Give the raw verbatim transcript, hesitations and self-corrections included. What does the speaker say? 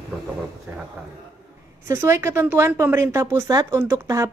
Protokol kesehatan. Sesuai ketentuan pemerintah pusat untuk tahap